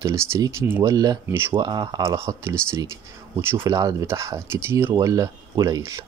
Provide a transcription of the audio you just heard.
ال streaking ولا مش واقعة على خط ال streaking، وتشوف العدد بتاعها كتير ولا قليل.